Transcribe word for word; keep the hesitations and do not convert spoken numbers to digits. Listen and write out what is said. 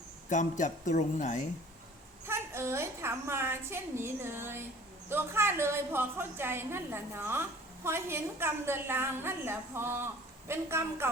กรรมจากตรงไหน ท่านเอ๋ยถามมาเช่นนี้เลย ตัวข้าเลยพอเข้าใจนั่นแหละหนอ พอเห็นกรรมเลือนลางนั่นแหละพอ เป็นกรรมเก่า